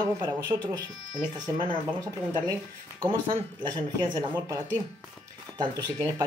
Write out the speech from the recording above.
Para vosotros en esta semana vamos a preguntarle cómo están las energías del amor para ti, tanto si tienes